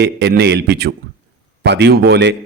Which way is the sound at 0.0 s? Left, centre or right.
Right.